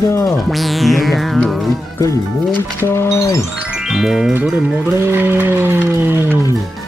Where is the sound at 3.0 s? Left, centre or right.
Left.